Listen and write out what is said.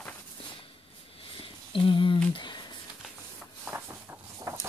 And